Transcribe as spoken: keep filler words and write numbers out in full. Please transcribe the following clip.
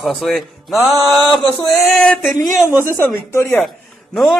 Josué, no, Josué, teníamos esa victoria. No.